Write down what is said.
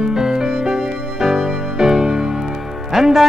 And I